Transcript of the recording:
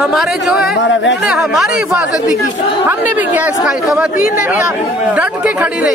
हमारे जो है उन्होंने हमारी हिफाजत भी की, हमने भी गैस खाई, खवातीन ने भी डट के खड़ी रही।